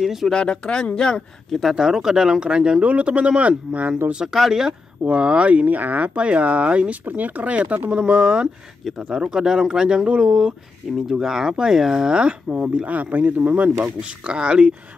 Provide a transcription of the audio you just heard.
Ini sudah ada keranjang. Kita taruh ke dalam keranjang dulu teman-teman. Mantul sekali ya. Wah, ini apa ya? Ini sepertinya kereta teman-teman. Kita taruh ke dalam keranjang dulu. Ini juga apa ya? Mobil apa ini teman-teman? Bagus sekali.